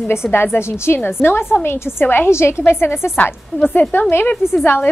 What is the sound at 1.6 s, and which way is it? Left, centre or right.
Speech, left.